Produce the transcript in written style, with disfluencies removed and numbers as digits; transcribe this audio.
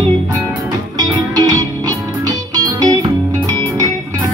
(no speech)